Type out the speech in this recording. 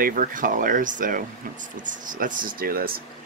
Collar, so let's just do this.